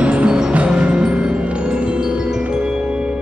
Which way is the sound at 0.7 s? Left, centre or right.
Right.